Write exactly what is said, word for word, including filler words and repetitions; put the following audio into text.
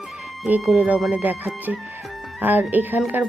এ করে দাও, মানে দেখাচ্ছে। আর এখানকার।